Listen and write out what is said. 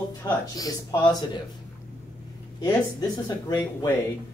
Touch is positive. This is a great way.